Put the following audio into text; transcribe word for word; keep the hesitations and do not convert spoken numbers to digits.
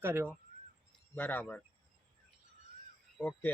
કર્યો. બરાબર, ઓકે.